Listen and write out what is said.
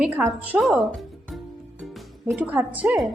তুমি খাচ্ছ? মিঠু খাচ্ছে?